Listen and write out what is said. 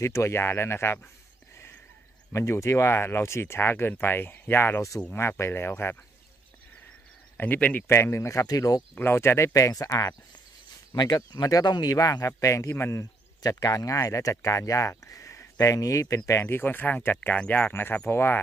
ที่ตัวยาแล้วนะครับ มันอยู่ที่ว่าเราฉีดช้าเกินไปหญ้าเราสูงมากไปแล้วครับ อันนี้เป็นอีกแปลงหนึ่งนะครับ ที่รกเราจะได้แปลงสะอาด มันก็ต้องมีบ้างครับ แปลงที่มันจัดการง่ายและจัดการยาก แปลงนี้เป็นแปลงที่ค่อนข้างจัดการยากนะครับ เพราะว่า